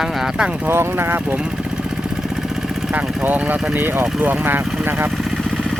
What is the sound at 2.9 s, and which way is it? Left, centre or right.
Speech, right.